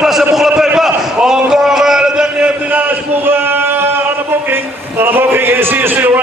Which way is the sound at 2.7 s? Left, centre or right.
Right.